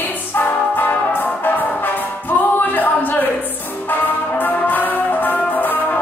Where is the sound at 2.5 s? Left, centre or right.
Left.